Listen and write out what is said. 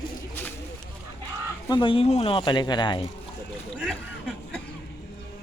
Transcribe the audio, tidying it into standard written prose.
มันบ่มีหูเนาะไปเลยก็ได้